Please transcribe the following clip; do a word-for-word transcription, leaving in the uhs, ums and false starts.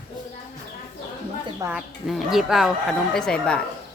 ขนมใส่บาตร นะหยิบเอาขนมไปใส่บาตร